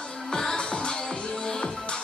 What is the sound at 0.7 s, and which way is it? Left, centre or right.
Music, left.